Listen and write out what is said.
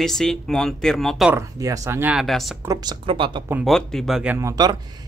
Isi montir motor, biasanya ada sekrup-sekrup ataupun baut di bagian motor.